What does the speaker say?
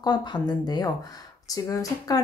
섞어봤는데요. 지금 색깔.